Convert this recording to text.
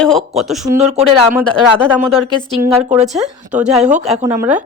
হোক, কত সুন্দর করে রাধা দামোদরকে শৃঙ্গার করেছে। তো যাই হোক, এখন আমরা